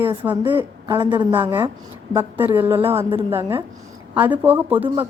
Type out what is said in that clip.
வந்து கலந்துருந்தாங்க. பக்தர்கள் எல்லாம் வந்திருந்தாங்க. அது போக பொதுமக்கள்.